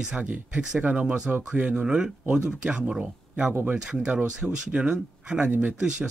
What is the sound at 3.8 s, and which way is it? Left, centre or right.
Speech, centre.